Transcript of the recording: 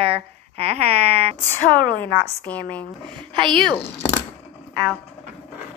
Totally not scamming. Hey, you! Ow.